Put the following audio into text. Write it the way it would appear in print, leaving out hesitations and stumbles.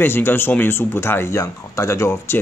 变形跟说明书不太一样，大家就见。